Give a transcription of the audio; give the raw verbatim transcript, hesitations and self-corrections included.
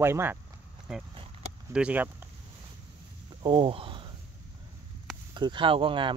ไวมาก ดูสิครับ โอ้ คือข้าวก็งาม